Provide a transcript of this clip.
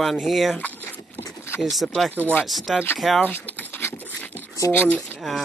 One here is the black and white stud cow, born